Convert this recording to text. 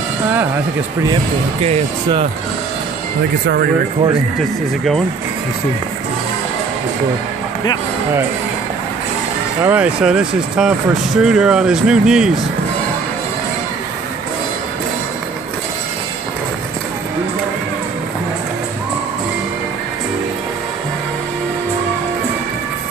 I think it's pretty empty. Okay, it's I think it's already recording. Is it going? Let's see. Record. Yeah. All right. All right, so this is time for Struder on his new knees.